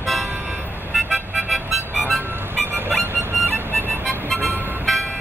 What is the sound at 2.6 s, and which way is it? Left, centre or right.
Music, right.